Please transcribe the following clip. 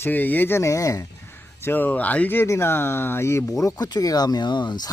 저 예전에 저 알제리나 이 모로코 쪽에 가면.